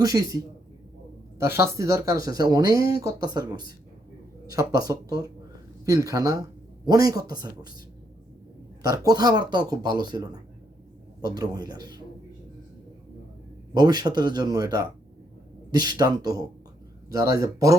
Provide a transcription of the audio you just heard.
খুশি হয়েছি। তার শাস্তি দরকার আছে। সে অনেক অত্যাচার করছে, শাপলা চত্বর, পিলখানা, অনেক অত্যাচার করছে। তার কথাবার্তাও খুব ভালো ছিল না ভদ্রমহিলার। ভবিষ্যতের জন্য এটা দৃষ্টান্ত হোক, যারা যে বড়।